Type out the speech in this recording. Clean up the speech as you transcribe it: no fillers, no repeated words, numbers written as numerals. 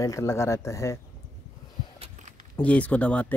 Belt लगा रहता है, ये इसको दबाते।